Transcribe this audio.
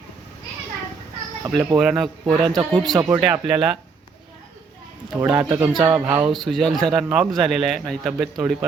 आपल्या पोरांचा खूप सपोर्ट आहे आपल्याला. थोडा आता तुमचा भाऊ सुजल जरा नॉक झालेला आहे, माझी तब्येत थोडीफार.